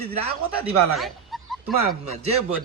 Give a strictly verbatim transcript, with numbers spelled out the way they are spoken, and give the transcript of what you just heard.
দিলা আগতে দিবা লাগে। তোমার যে।